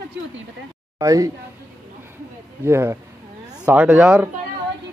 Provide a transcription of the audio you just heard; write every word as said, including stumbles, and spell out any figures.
भाई ये है साठ हजार।